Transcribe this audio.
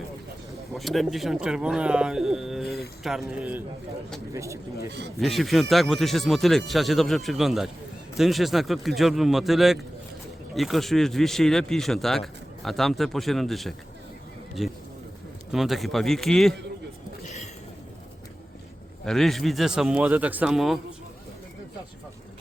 Bo 70 czerwone, a czarny 250. 250, tak, bo to już jest motylek, trzeba się dobrze przyglądać. Ten już jest na krótkim dziobnym motylek i kosztuje 200 ile? 50, tak? A tamte po 7 dyszek. Dzięki. Tu mam takie pawiki. Ryż widzę, są młode tak samo.